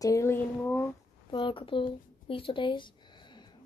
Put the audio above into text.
daily anymore for a couple of weeks or days.